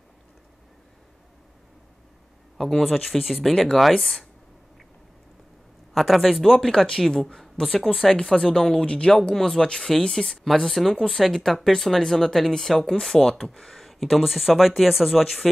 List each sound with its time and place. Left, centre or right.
2.5 s speech: centre
5.9 s speech: centre
6.6 s speech: centre
7.2 s speech: centre
7.9 s speech: centre
8.2 s speech: centre
9.3 s speech: centre